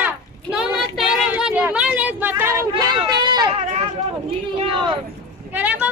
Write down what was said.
No mataron animales, mataron gente. Para los niños. Queremos.